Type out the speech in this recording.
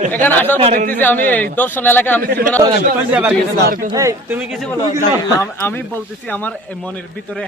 এখানে আসার পর দেখতেছি আমি এই দর্শন এলাকায় আমি জীবনে তুমি কিছু বলো। আমি বলতেছি আমার মনের ভিতরে।